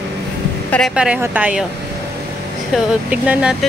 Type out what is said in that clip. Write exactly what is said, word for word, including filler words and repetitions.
Pare-pareho tayo. So, tignan natin.